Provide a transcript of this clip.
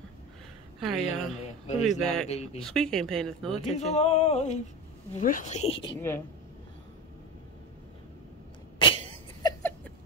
All right, y'all. We'll be back. Squeak ain't paying us no attention. He's alive. Really? Yeah.